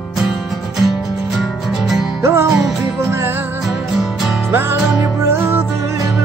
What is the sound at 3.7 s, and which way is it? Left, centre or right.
Music, centre.